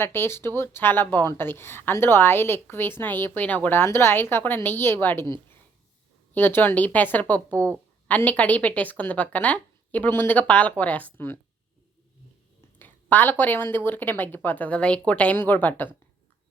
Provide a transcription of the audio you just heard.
Taste చాలా బాగుంటుంది. అందులో ఆయిల్ ఎక్కువ వేసినా అయిపోయినా కూడా అందులో ఆయిల్ కాకుండా నెయ్యి వాడింది. ఇక చూడండి, పెసరపప్పు అన్నీ కడిగి పెట్టేసుకుంది పక్కన. ఇప్పుడు ముందుగా పాలకూర వేస్తుంది. పాలకూర ఏముంది, ఊరికనే మగ్గిపోతుంది కదా, ఎక్కువ టైం కూడా పట్టదు.